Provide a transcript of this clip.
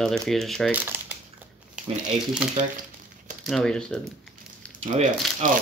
Another Fusion Strike. I mean, a Fusion Strike? No, we just did. Oh, yeah. Oh.